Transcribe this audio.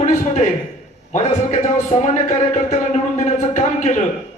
मध्ये माझ्यासारख्या जेव्हा सामान्य कार्यकर्त्याला निवडून देण्याचं काम केलं.